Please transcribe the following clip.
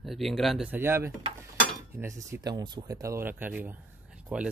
Es bien grande esa llave y necesita un sujetador acá arriba, el cual es